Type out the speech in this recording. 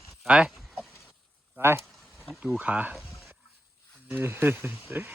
ไป ไป ดูขา